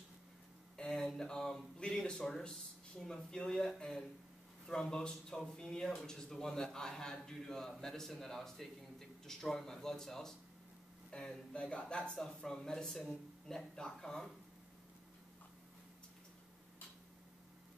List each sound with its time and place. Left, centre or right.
0.9 s a man's voice: centre